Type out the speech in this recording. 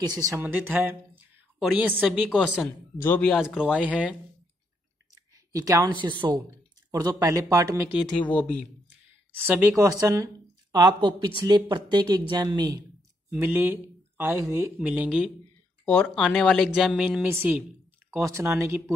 से संबंधित है। और ये सभी क्वेश्चन जो भी आज करवाए हैं 51 से 100 और जो पहले पार्ट में किए थे वो भी सभी क्वेश्चन आपको पिछले प्रत्येक एग्जाम में मिले आए हुए मिलेंगे और आने वाले एग्जाम में इनमें से क्वेश्चन आने की।